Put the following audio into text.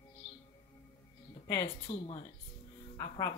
The past 2 months, I probably